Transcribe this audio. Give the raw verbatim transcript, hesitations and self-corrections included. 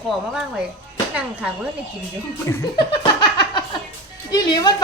ขอมาบ้างเลยนั่งขางเพื่อนได้กินอยู่ อีหลีมัน